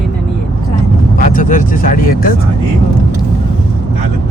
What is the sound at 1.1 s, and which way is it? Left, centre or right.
Speech, left.